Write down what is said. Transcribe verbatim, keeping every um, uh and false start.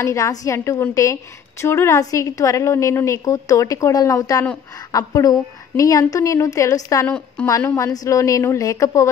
అని రాశి అంటూ ఉంటే, చూడు రాశి, త్వరలో నేను నీకు తోటి కోడలనవుతాను, అప్పుడు నీ అంతు నేను తెలుస్తాను, మను మనసులో నేను లేకపో.